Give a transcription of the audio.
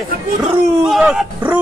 Rudos.